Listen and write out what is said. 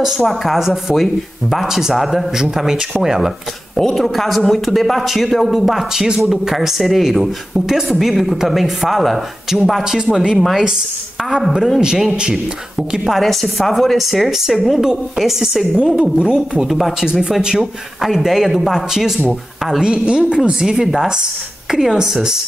A sua casa foi batizada juntamente com ela. Outro caso muito debatido é o do batismo do carcereiro. O texto bíblico também fala de um batismo ali mais abrangente, o que parece favorecer, segundo esse segundo grupo do batismo infantil, a ideia do batismo ali, inclusive das crianças.